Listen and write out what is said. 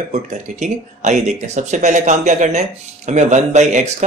Put करके, ठीक है। आइए देखते हैं। सबसे पहले काम क्या करना है, हमें 1/x का।